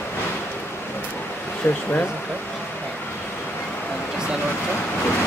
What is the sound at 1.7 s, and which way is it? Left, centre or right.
Speech, left.